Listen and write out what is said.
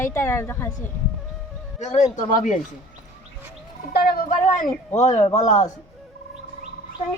তারা দেখাছে। দেখলেন, তোর ভাবি আইছে। তারা বালা নি? ওই ওই, ভালা আছি। তুমি।